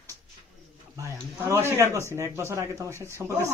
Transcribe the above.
ভাই আমি তো আর অস্বীকার করছি না, এক বছর আগে তোমার সাথে সম্পর্ক।